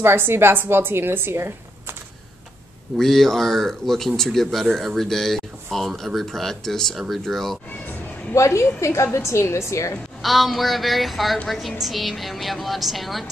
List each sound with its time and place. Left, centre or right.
0.0 s a woman's voice: right
3.0 s speech: centre
8.4 s a woman's voice: left
10.2 s speech: centre